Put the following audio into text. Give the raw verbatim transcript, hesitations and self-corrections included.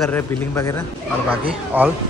कर रहे हैं बिलिंग वगैरह और बाकी ऑल।